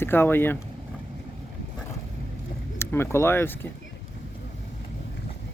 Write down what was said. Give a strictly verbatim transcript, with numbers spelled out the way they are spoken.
Цікава є. Миколаївські.